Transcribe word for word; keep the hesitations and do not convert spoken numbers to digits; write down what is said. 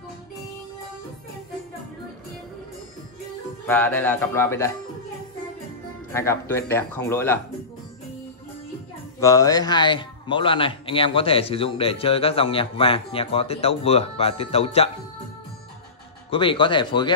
Và đây là cặp loa bên đây. Hai cặp tuyệt đẹp không lỗi lầm. Với hai mẫu loa này, anh em có thể sử dụng để chơi các dòng nhạc vàng, nhạc có tiết tấu vừa và tiết tấu chậm. Quý vị có thể phối ghép.